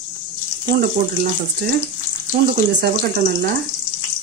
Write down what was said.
பூண்டை போட்டுடலாம். ஃபஸ்ட்டு பூண்டு கொஞ்சம் செவக்கட்டும் நல்லா.